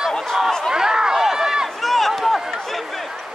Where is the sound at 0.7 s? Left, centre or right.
Centre.